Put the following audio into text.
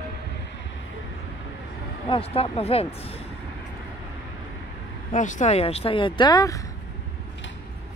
Waar staat mijn vent? Waar sta jij? Sta jij daar?